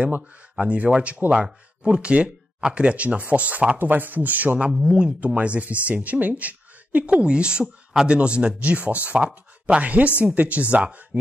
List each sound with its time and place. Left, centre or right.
0.6 s speech: right
4.7 s speech: centre; by 7.2 s right
7.2 s speech: centre